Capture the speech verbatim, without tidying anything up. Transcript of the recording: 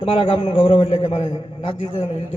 તમારા ગામનું ગૌરવ એટલે કે મારે નાગજી વિનંતી.